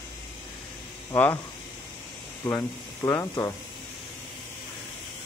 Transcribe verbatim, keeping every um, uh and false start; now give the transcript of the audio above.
Ó, planta, ó.